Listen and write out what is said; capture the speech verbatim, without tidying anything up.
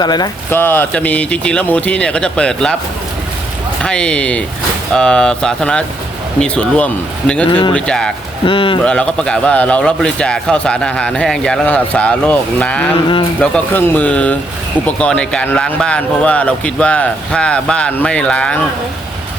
อะไรนะ ก็จะมีจริง ๆ แล้วมูลที่เนี่ยก็จะเปิดรับ ให้ เอ่อสาธารณะมีส่วนร่วมหนึ่งก็คือบริจาค เราก็ประกาศว่าเรารับบริจาคข้าวสารอาหารแห้งยารักษาโรคน้ำแล้วก็เครื่องมืออุปกรณ์ในการล้างบ้าน เพราะว่าเราคิดว่าถ้าบ้านไม่ล้าง